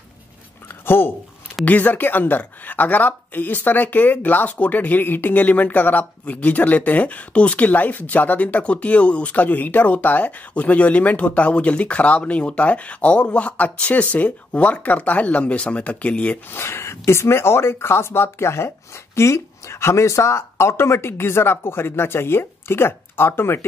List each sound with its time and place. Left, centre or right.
0.7 s a sound: left
1.7 s a woman's voice: left
16.4 s speech: left